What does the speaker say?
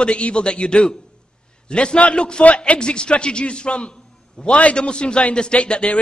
The evil that you do. Let's not look for exit strategies from why the Muslims are in the state that they're